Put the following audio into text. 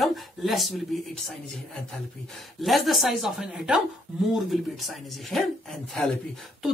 Less will be its ionization enthalpy. Less the size of an atom, more will be its ionization enthalpy. तो।